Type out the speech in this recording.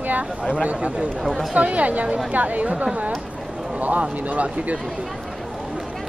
嘅？衰人入面隔離嗰個咪？哦啊，見到啦，QQ 圖。